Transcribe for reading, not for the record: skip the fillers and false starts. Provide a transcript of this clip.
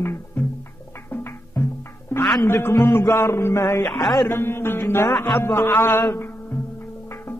عندك منقر ما يحارب جناح ضعاف.